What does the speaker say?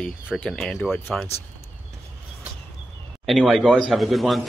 Freaking Android phones. Anyway, guys, have a good one.